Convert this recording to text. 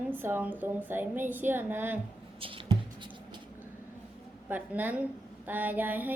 งสองสงสัยไม่เชื่อนาง บัดนั้นตายายให้